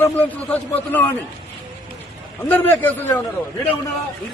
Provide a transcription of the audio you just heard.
Ambulance చచ్చిపోతున్నాం అని అందరి మీద కేసులు చేయమన్నాడు. వీడే ఉన్నాడా?